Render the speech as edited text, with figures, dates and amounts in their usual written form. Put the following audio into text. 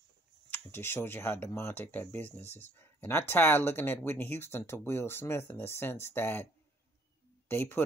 It just shows you how demonic that business is. And I tie looking at Whitney Houston to Will Smith in the sense that they put